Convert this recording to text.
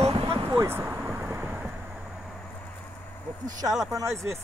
Alguma coisa. Vou puxar lá para nós ver.